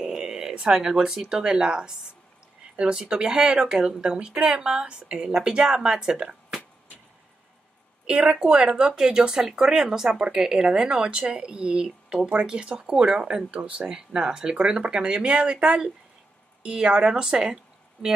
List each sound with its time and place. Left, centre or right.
0.0 s speech: centre
8.1 s speech: centre